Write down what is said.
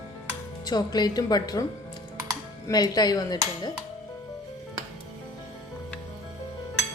ചോക്ലേറ്റും ബട്ടറും മെൽട്ടായി വന്നിട്ടുണ്ട്.